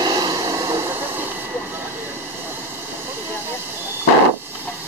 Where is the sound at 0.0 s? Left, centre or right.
Right.